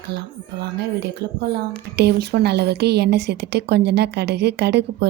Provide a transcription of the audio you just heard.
இப்போ வாங்க வீடியோக்குள்ளே போகலாம். டேபிள் ஸ்பூன் அளவுக்கு எண்ணெய் சேர்த்துட்டு கொஞ்ச நேரம் கடுகு.